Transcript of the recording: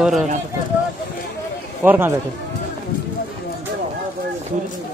और कहाँ बैठे?